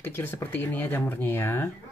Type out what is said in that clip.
Kecil seperti ini ya jamurnya ya.